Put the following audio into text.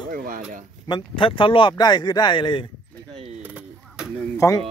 โอ้ยว่าแล้ว มันถ้ารอบได้คือได้เลย ไม่ใช่หนึ่ง ของ